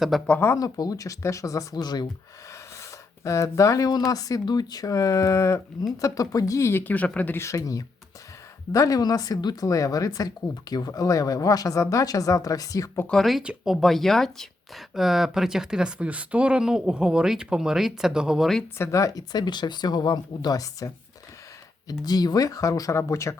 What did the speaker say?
Себе погано, получиш те, що заслужив. Далі у нас ідуть, ну, тобто події, які вже предрішені. Далі у нас ідуть леви, рицарь кубків. Леви, ваша задача завтра всіх покорить, обаять, перетягти на свою сторону, уговорить, помиритися, договоритися, да, і це більше всього вам удасться. Діви, хороша робоча.